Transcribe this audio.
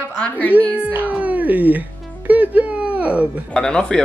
Up on her knees now. Yay. Good job. I don't know if we